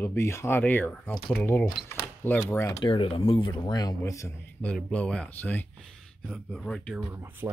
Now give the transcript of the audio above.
It'll be hot air. I'll put a little lever out there that I move it around with and let it blow out, see? But right there where my flat.